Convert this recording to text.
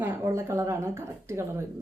ഉള്ള കളറാണ് correct colour.